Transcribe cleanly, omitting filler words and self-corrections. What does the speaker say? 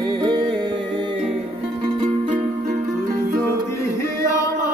তুই যদি।